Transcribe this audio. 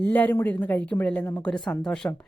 എല്ലാവരും കൂടി ഇരുന്ന് കഴിക്കുമ്പോഴല്ലേ നമുക്കൊരു സന്തോഷം.